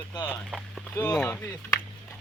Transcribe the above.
Питань. Все Ну. на місці.